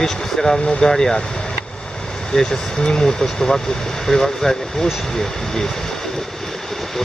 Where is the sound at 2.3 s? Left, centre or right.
Centre.